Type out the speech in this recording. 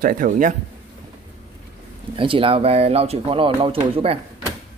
Chạy thử nhá. Anh chị nào về lau chịu khó lau chùi giúp em.